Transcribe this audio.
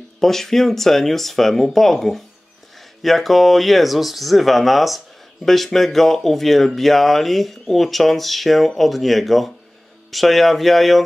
Poświęceniu swemu Bogu. Jako Jezus wzywa nas, byśmy Go uwielbiali, ucząc się od Niego, przejawiając